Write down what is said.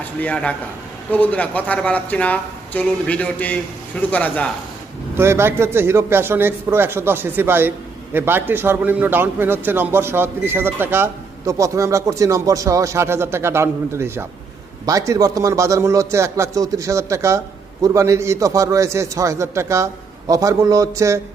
আশুলিয়া, ঢাকা। তো বন্ধুরা, কথা আর বাড়াচ্ছি না, চলুন ভিডিওটি শুরু করা যাক। তো এই বাইকটি হচ্ছে hero passion x pro 110 CC bike. এই বাইকটির সর্বনিম্ন ডাউন পেমেন্ট হচ্ছে নম্বর সহ 30,000 টাকা। তো প্রথমে আমরা করছি নম্বর সহ 60,000 টাকা ডাউন পেমেন্টের হিসাব। বাইকটির বর্তমান বাজার মূল্য হচ্ছে 1,34,000 টাকা। কুরবানির ঈদ অফার রয়েছে 6,000 টাকা। অফার মূল্য হচ্ছে।